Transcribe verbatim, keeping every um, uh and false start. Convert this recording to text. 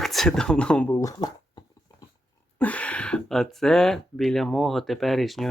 Це давно було. А це біля мого теперішнього.